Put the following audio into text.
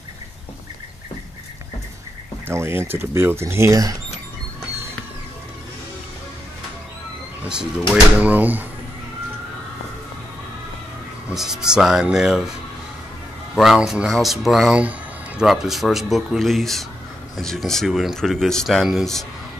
Now we enter the building here. This is the waiting room. This is a sign there of Brown from the House of Brown. Dropped his first book release. As you can see, we're in pretty good standings.